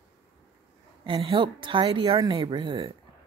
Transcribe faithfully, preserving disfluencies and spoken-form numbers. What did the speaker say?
And help tidy our neighborhood.